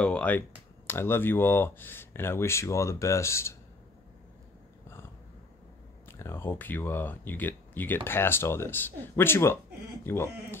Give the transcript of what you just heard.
I love you all, and I wish you all the best. And I hope you get past all this, which you will. You will.